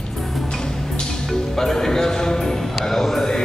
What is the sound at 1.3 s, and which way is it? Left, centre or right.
Music, centre.